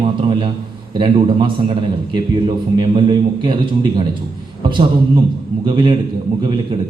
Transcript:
മാത്രമല്ല, രണ്ട് ഉടമ സംഘടനകൾ KPLFും MLOയും ഒക്കെ അത് ചൂണ്ടിക്കാണിച്ചു. പക്ഷെ അതൊന്നും മുഖവിലക്കെടുക്കാതെ.